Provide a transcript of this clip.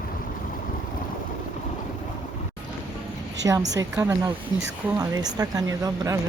Wzięłam sobie kawę na lotnisku, ale jest taka niedobra, że